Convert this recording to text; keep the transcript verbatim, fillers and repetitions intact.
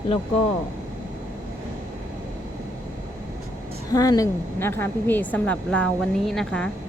แล้วก็ ห้าหนึ่งนะคะพี่ๆสำหรับลาววันนี้นะคะ